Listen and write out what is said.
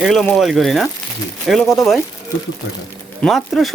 এগুলো মোবাইল করি না? এগুলো কত ভাই? 70 টাকা। মাত্র।